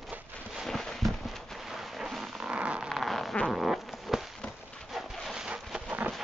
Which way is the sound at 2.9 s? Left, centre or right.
Centre.